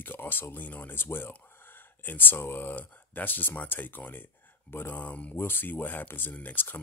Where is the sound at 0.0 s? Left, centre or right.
Left.